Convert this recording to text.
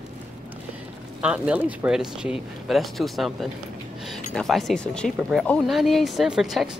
Aunt Millie's bread is cheap, but that's 2 something. Now, if I see some cheaper bread, oh, 98 cents for Texas.